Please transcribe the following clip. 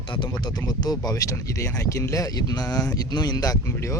19 19 ಬಾವಿಸ್ಟನ್ ಇದೇನು ಹಾಕಿನ್ಲೆ, ಇದನ್ನೂ ಹಿಂದೆ ಹಾಕ್ತೀನಿ ವಿಡಿಯೋ.